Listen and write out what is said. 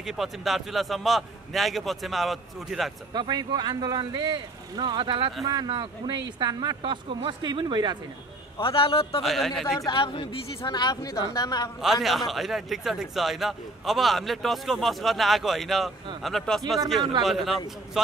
पश्चिम दार्चुलासम्म न्यायको पक्षमा आवाज उठिरहेको छ। तपाईँको आन्दोलनले न अदालतमा न कुनै स्थानमा टसको मस केही पनि भइरहेको छैन। अदालत तपाईँको नेताहरू त आफ्नो बिजी छन्, आफ्नै धन्दामा, आफ्नो अनि होइन, ठिक छ, ठिक छ। होइन, अब हामीले टसको मस गर्न आएको होइन, हामीलाई टस मस के हुनु परेन।